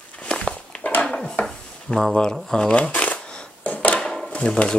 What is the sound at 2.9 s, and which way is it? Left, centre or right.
Shuffling cards, left.